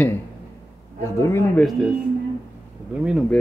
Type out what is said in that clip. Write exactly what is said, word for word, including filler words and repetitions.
Eu dormi num berço desse. Eu dormi num berço.